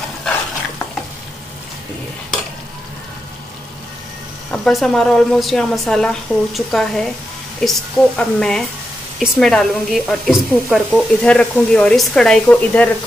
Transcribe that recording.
अब बस हमारा ऑलमोस्ट यहाँ मसाला हो चुका है। इसको अब मैं इसमें डालूंगी और इस कुकर को इधर रखूंगी और इस कढ़ाई को इधर।